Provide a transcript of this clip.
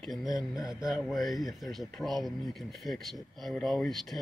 And then that way, if there's a problem, you can fix it. I would always